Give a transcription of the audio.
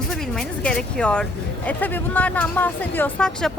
Bilmeniz gerekiyor. Tabii bunlardan bahsediyorsak Japon